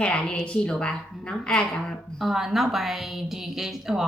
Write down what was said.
ခဲ့တာလေးတွေရှိလို့ပါနော်အဲ့ဒါကြောင့် အာနောက်ပိုင်းဒီကိဟို။